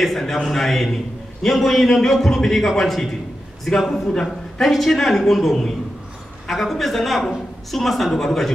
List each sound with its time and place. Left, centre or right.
0.0 s a man's voice: centre